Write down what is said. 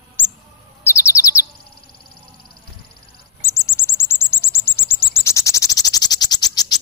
(no speech)